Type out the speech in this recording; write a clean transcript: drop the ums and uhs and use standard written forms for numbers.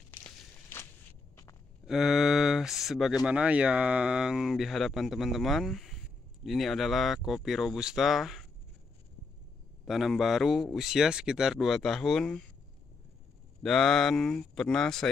Sebagaimana yang di hadapan teman-teman, ini adalah kopi robusta tanam baru usia sekitar 2 tahun dan pernah saya